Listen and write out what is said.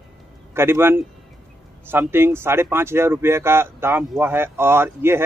करीबन समथिंग 5,500 रुपये का दाम हुआ है। और ये है।